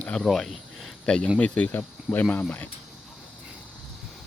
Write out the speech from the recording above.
อร่อย แต่ยังไม่ซื้อครับไว้มาใหม่